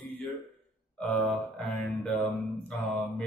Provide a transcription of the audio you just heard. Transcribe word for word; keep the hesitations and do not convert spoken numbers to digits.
Uh, and um, uh,